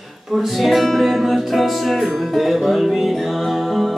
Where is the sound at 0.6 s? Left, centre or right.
Centre.